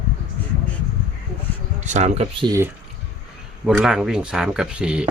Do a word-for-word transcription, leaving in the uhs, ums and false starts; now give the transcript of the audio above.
สามกับสี่ บนล่างวิ่งสามกับสี่